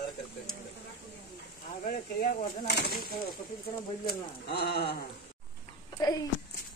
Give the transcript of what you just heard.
ಆಗಲೇ ಕೈಯಾಗ.